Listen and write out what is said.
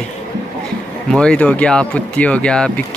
मोहित हो गया, पुत्ती हो गया, विक्की।